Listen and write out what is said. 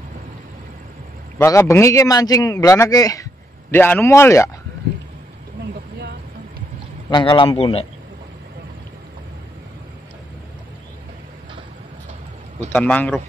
Baka bengi ke mancing belana ke di anu mall ya? Langkah lampune. Hutan mangrove.